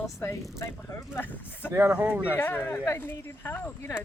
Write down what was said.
They were homeless. They are homeless. Yeah, they needed help. You know.